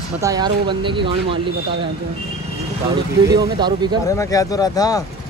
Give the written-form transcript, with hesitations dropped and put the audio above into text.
बता यार, वो बंदे की गांड मार ली, बता वीडियो में दारू पीकर। अरे मैं कह तो रहा था।